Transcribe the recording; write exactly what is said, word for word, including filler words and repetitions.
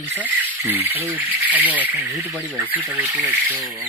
र अब चाहिँ हिट बढी भएपछि तपाईँको त्यो।